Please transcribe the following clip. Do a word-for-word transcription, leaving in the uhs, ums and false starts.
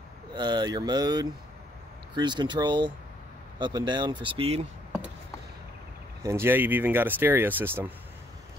Uh, your mode, cruise control, up and down for speed. And yeah, you've even got a stereo system.